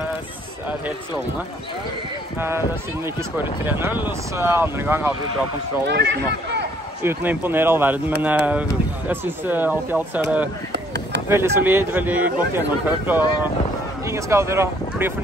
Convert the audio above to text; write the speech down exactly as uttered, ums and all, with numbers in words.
Er helt strålende. Det er synd vi ikke skårer tre null, og så andre gang har vi bra kontroll uten å, uten å imponere all verden, men jeg, jeg syns alt i alt så er det veldig solid, veldig godt gjennomført og ingen skader og blir.